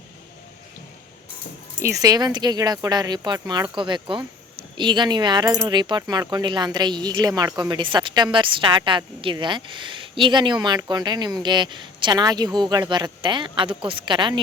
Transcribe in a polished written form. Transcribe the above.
ಈ ಸೇವಂತಿಗೆ ಗಿಡ ಕೂಡ ರೀಪಾಟ್ ಮಾಡ್ಕೋಬೇಕು. ಈಗ ನೀವು ಯಾರಾದರೂ ರೀಪಾಟ್ ಮಾಡ್ಕೊಂಡಿಲ್ಲ ಅಂದರೆ ಈಗಲೇ ಮಾಡ್ಕೊಂಬಿಡಿ. ಸೆಪ್ಟೆಂಬರ್ ಸ್ಟಾರ್ಟ್ ಆಗಿದೆ, ಈಗ ನೀವು ಮಾಡಿಕೊಂಡ್ರೆ ನಿಮಗೆ ಚೆನ್ನಾಗಿ ಹೂಗಳು ಬರುತ್ತೆ. ಅದಕ್ಕೋಸ್ಕರ.